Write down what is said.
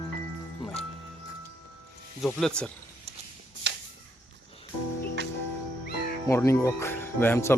नाही, झोपलेत sir. Morning walk, व्यायाम चालू.